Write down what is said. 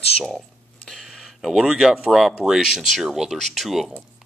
Solved. Now what do we got for operations here? Well, there's two of them.